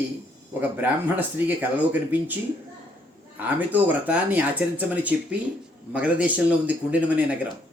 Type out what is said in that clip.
ఒక బ్రాహ్మణ స్త్రీకి కలలో కనిపించి ఆమెతో వ్రతాన్ని ఆచరించమని చెప్పి, మగధ దేశంలో ఉంది కుండినమనే నగరం.